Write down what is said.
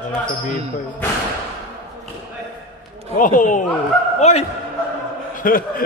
Wala sabihin ko eh. Oh! Oy!